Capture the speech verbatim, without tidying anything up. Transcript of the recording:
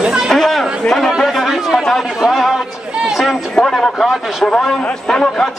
Wir von der Bürgerrechtspartei Die Freiheit sind urdemokratisch. Wir wollen Demokratie.